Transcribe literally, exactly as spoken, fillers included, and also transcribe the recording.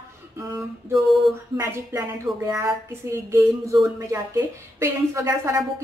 जो magic planet हो गया, किसी गेम जोन में जाके पेरेंट्स वगैरह सारा बुकिंग।